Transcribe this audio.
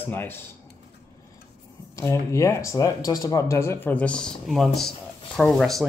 Nice. And yeah, so that just about does it for this month's Pro Wrestling.